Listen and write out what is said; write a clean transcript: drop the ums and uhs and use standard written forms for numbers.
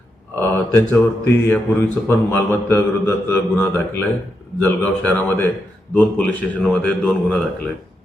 त्यांच्यावरती यापूर्वीचं पण मालमत्ता विरोधात गुन्हा दाखल आहे. जळगाव शहरामध्ये दोन पोलीस स्टेशनमध्ये दोन गुन्हा दाखल आहे.